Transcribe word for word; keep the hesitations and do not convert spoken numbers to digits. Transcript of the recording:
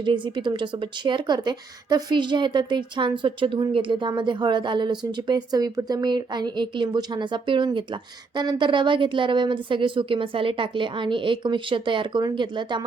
Recipe तुमच्यासोबत share करते. तर फिश जे आहे तर ते छान स्वच्छ धुवून घेतले. त्यामध्ये हळद, आलं लसूणची पेस्ट, चवीपुरतं मीठ आणि एक लिंबू छान असा पिळून घेतला. त्यानंतर रवा घेतला. रव्यामध्ये सगळे सुके मसाले टाकले आणि एक मिक्सचर तयार करून घेतलं. त्यामध्ये.